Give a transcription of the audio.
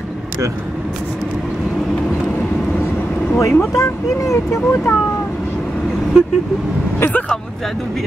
כן. רואים אותה? הנה, תראו אותה. איזה חמוד זה הדובי.